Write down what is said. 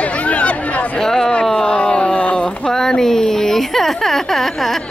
Oh, funny.